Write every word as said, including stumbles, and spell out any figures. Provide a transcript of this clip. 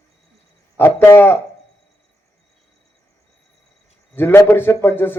आता जिल्हा परिषद पंचायत.